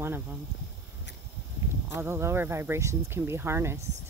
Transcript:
One of them. All the lower vibrations can be harnessed.